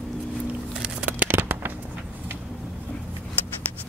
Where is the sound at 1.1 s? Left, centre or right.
Right.